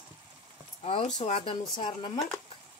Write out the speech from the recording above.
और स्वाद अनुसार नमक।